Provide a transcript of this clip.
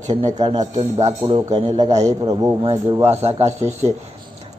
छिन्न करने अत्यंत व्याकुल हो कहने लगा, हे प्रभु, मैं दुर्वासा का शिष्य।